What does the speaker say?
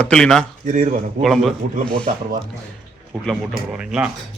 பத்தலினா இரு குழம்பு கூட்டெல்லாம் போட்டு அப்புறம் கூட்டெல்லாம் போட்டு அப்புறம் வரீங்களா?